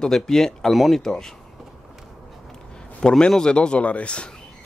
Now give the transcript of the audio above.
De pie al monitor por menos de $2.